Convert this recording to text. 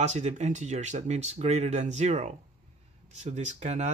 Positive integers, that means greater than 0. So this cannot